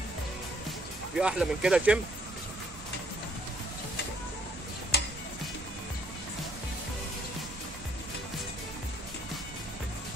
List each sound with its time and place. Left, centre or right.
1.1 s speech: centre
4.9 s music: left